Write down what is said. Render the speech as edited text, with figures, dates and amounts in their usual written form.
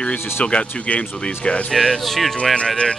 Series, you still got 2 games with these guys. Yeah, it's a huge win right there.